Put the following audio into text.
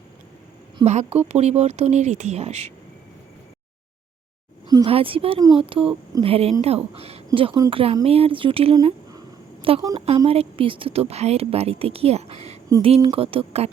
ভাগ্য পরিবর্তনের ইতিহাস। ভাজিবার মতো ভেরেন্ডাও যখন গ্রামে আর জুটিল না, তখন আমার এক পিসতুতো ভাইয়ের বাড়িতে গিয়া দিন কতক।